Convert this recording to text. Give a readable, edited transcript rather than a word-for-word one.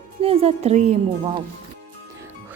не затримував.